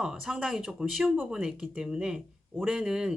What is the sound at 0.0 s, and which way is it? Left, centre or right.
Speech, centre.